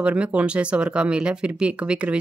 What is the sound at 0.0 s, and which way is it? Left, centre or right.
Speech, right.